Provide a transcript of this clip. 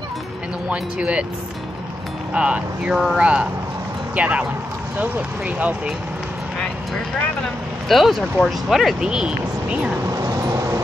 And the one to its, yeah, that one. Those look pretty healthy. All right, we're grabbing them. Those are gorgeous. What are these? Man.